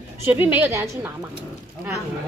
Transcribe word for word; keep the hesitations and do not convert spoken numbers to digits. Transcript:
雪碧没有，等下去拿嘛。啊。